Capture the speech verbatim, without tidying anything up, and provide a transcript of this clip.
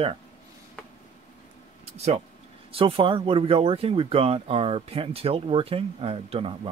There. So, so far, what do we got working? We've got our pan tilt working. I don't know. Well,